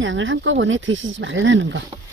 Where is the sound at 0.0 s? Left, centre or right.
Right.